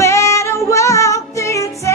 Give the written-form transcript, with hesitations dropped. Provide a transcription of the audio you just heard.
When I walk the